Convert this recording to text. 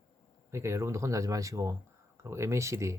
그러니까 여러분도 혼자 하지 마시고, 그리고 MACD.